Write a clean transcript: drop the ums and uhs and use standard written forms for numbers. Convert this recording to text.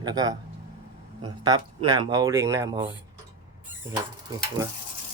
แล้วก็ ปรับน้ำเอาเร่งน้ำเอา นี่ครับนี่หัว